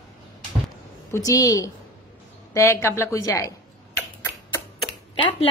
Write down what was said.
পুচি দেখ গাবলা কই যায়। গাবলা।